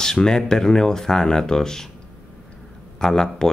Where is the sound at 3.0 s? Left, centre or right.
Centre.